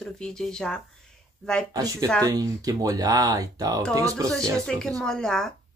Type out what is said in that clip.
Vídeo já. Vai Acho que precisar. Tem que molhar e tal. Tem os Todos os dias tem que molhar.